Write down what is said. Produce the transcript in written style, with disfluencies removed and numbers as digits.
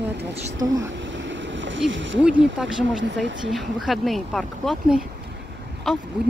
26. И в будни также можно зайти. В выходные парк платный, а в будни.